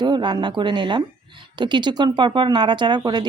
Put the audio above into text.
রান্না করে নিলাম। তো কিছুক্ষণ পরপর নাড়াচাড়া করে।